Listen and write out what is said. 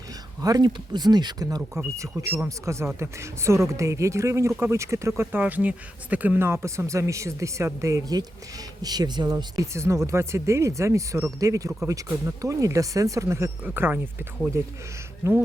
Гарні знижки на рукавиці, хочу вам сказати. 49 гривень рукавички трикотажні з таким написом замість 69. І ще взяла ось ці знову 29 замість 49, рукавички однотонні для сенсорних екранів підходять. Ну,